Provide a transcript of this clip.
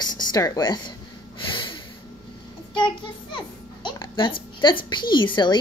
Start with? It starts with this. That's P, silly.